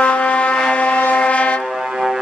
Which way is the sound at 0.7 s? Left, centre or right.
Left.